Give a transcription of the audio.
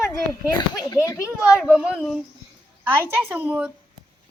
म्हणजे helping verb म्हणून आयच्या समोर.